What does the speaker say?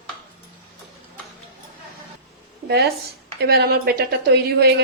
ব্যাস, এবার আমার ব্যাটারটা তৈরি হয়ে গেল।